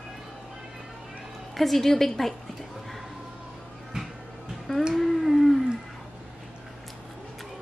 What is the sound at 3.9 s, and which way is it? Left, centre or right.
Music, right.